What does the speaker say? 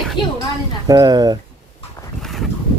คิวเนาะนี่นะ เออ